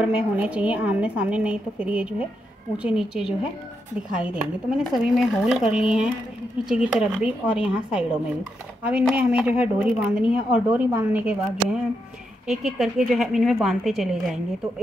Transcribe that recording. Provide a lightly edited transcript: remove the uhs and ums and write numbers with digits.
में होने चाहिए आमने सामने, नहीं तो फिर ये जो है ऊंचे नीचे जो है दिखाई देंगे। तो मैंने सभी में होल कर लिए हैं, नीचे की तरफ भी और यहाँ साइडों में भी। अब इनमें हमें जो है डोरी बांधनी है और डोरी बांधने के बाद जो है एक एक करके जो है इनमें बांधते चले जाएंगे। तो।